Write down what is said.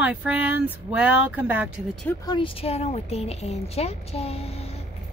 My friends, welcome back to the Two Ponies channel with Dana and Jack Jack.